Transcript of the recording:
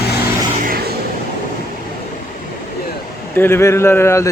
Delivery'ler herhalde.